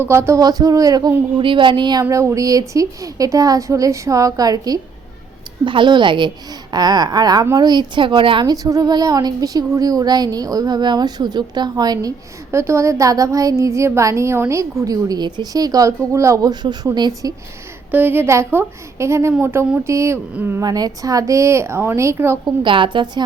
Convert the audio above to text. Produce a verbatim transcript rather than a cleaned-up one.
গত বছরও এরকম ঘুড়ি বানিয়ে আমরা উড়িয়েছি। এটা আসলে শখ আর কি, ভালো লাগে। আর আমারও ইচ্ছা করে। আমি ছোটোবেলায় অনেক বেশি ঘুড়ি উড়াইনি, ওইভাবে আমার সুযোগটা হয়নি। তো তোমাদের দাদাভাই নিজে বানিয়ে অনেক ঘুড়ি উড়িয়েছে, সেই গল্পগুলো অবশ্য শুনেছি। তো এই যে দেখো, এখানে মোটামুটি মানে ছাদে অনেক রকম গাছ আছে।